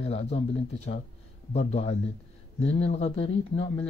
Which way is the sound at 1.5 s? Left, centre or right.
Left.